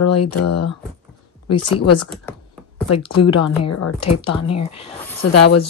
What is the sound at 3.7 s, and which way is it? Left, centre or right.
A woman's voice, left.